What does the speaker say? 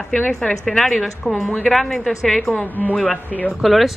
Está el escenario es como muy grande, entonces se ve como muy vacío. Los colores.